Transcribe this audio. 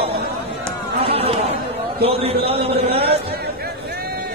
Chaudhary Bilal Ahmad Waraich.